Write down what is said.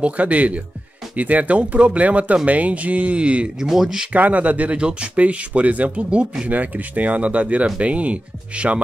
Boca dele. E tem até um problema também de mordiscar a nadadeira de outros peixes, por exemplo, guppies, né? Que eles têm a nadadeira bem